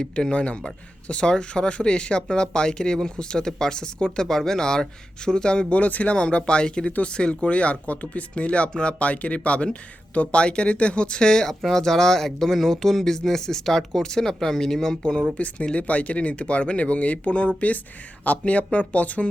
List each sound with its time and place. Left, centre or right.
0.0 s speech: left
4.3 s speech: centre; by 5.7 s left
5.7 s speech: left
6.1 s speech: left
11.6 s speech: centre
15.4 s speech: left